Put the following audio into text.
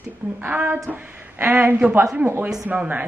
Sticking out, and your bathroom will always smell nice.